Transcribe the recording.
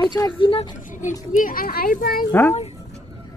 I buy Huh?